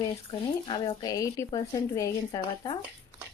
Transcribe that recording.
వేసుకొని అవి ఒక 80% వేగిన తర్వాత.